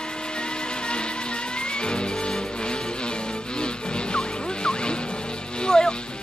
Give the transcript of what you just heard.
哎呦！